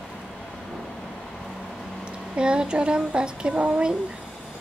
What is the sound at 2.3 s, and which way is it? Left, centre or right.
Speech, centre.